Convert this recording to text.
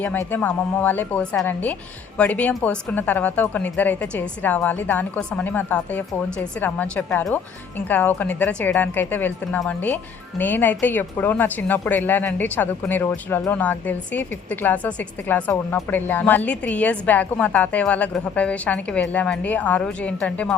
బియ్యం అయితే మా అమ్మమ్మ వాళ్ళే పోసారండి. వడిబియ్యం పోసుకున్న తర్వాత ఒక నిద్ర అయితే చేసి రావాలి. దానికోసమని మా తాతయ్య ఫోన్ చేసి రమ్మని చెప్పారు. ఇంకా ఒక నిద్ర చేయడానికైతే వెళ్తున్నామండి. నేనైతే ఎప్పుడో నా చిన్నప్పుడు వెళ్ళానండి, చదువుకునే రోజులలో. నాకు తెలిసి 5th class 6th class ఉన్నప్పుడు వెళ్ళాను. మళ్ళీ 3 years back మా తాతయ్య వాళ్ళ గృహప్రవేశానికి వెళ్ళామండి. ఆ రోజు ఏంటంటే మా